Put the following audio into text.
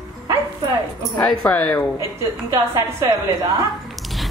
High five. High five. ఇంకా satisfy అవ్వలేదా?